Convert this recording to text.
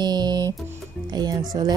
Ayan, so